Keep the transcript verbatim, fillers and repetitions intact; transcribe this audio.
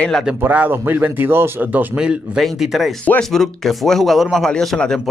En la temporada dos mil veintidós dos mil veintitrés. Westbrook, que fue jugador más valioso en la temporada